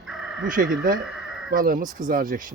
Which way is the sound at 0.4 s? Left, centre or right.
Right.